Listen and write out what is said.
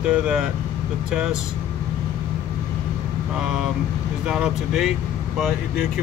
There that the test is not up to date, but it did.